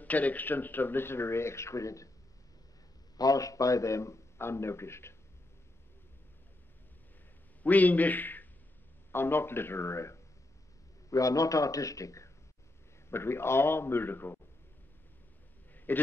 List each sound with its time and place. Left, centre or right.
0.0 s speech: left
3.2 s a man's voice: left
7.6 s a man's voice: left
11.1 s a man's voice: left
13.1 s speech: left
15.7 s a sound: left